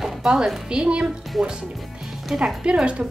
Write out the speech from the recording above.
Покупала в Вене осенью. Итак, первое, что